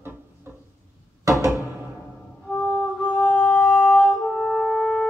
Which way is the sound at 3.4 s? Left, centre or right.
Centre.